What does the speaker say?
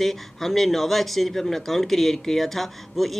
हमने नोवा एक्सचेंज पे अपना अकाउंट क्रिएट किया था वो।